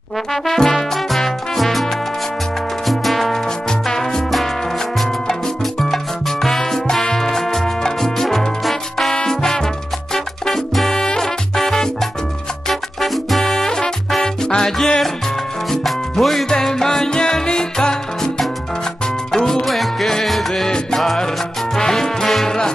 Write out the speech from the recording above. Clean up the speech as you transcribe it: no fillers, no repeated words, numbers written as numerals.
Ayer, muy de mañanita, tuve que dejar mi tierra.